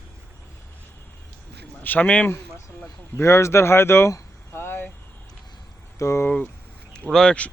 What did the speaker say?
শামীম, ভিউয়ার্সদের হাই দাও। হাই। তো ওরা।